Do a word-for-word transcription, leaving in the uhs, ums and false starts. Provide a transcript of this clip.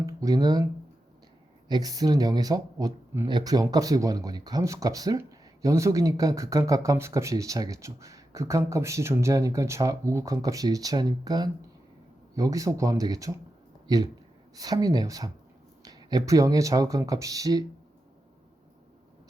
우리는 x는 영에서 에프 영 값을 구하는 거니까 함수값을 연속이니까 극한값과 함수값이 일치하겠죠. 극한값이 존재하니까 좌우극한값이 일치하니까 여기서 구하면 되겠죠. 일, 삼이네요. 삼. 에프 영의 좌극한값이.